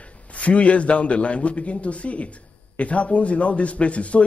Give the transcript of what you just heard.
Few years down the line, we begin to see it. It happens in all these places. So